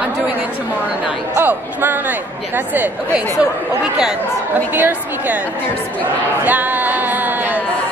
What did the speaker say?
I'm doing it tomorrow night. Oh, tomorrow night. Yes. That's it. Okay, so a weekend. A fierce weekend. A fierce weekend. Yes. Yes.